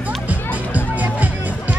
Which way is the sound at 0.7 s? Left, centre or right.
Right.